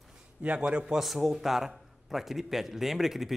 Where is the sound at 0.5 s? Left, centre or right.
Centre.